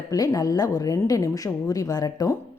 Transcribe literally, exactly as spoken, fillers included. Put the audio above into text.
நல்லா ஒரு ரெண்டு நிமிஷம் ஊறி வரட்டும்.